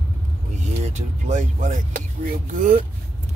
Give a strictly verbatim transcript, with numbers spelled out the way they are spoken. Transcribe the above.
We here to the place where they eat real good.